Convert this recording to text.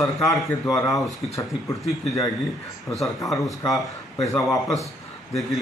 सरकार के द्वारा उसकी क्षतिपूर्ति की जाएगी और सरकार उसका पैसा वापस देगी।